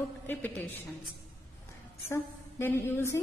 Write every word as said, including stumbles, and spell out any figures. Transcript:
Repetitions. So then using